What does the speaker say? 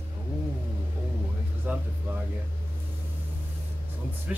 Oh, interessante Frage. So ein